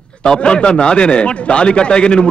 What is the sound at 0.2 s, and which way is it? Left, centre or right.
A man's voice, left.